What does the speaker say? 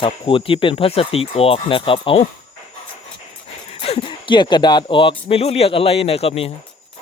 ครับขูดที่เป็นพลาสติกออกนะครับ เอา เกี่ยกระดาษออกไม่รู้เรียกอะไรนะครับนี่